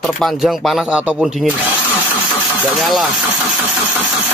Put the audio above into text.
Terpanjang panas ataupun dingin. Nggak nyala.